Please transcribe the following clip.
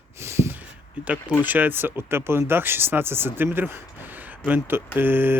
І так виходить утеплений дах 16 см.